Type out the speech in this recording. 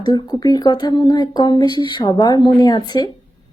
আদরকুপির কথা মনে হয় কম বেশি সবার মনে আছে।